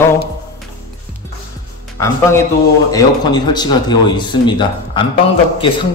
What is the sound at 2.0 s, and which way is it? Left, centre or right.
A man's voice, centre.